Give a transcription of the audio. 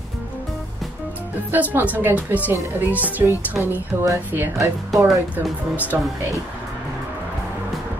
The first plants I'm going to put in are these three tiny Haworthia. I've borrowed them from Stompy.